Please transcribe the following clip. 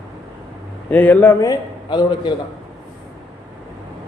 எல்லாமே அதோட கீழே தான்.